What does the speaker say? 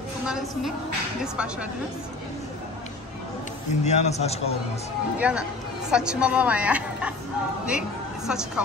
Bunların ismi ne? Ne sipariş verdiniz? Indiana saç kavurması. Yani saçmalama ya. Ne? Saç.